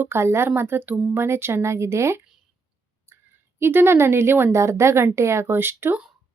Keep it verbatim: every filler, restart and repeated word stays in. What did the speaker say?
Colour ಮಾತ್ರ ತುಂಬಾ ಚೆನ್ನಾಗಿದೆ. ಇದನ್ನು ನಾನಿಲ್ಲಿ ಒಂದು ಅರ್ಧ ಗಂಟೆ ಆಗೋಷ್ಟು.